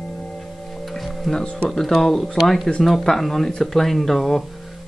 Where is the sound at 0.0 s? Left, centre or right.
Centre.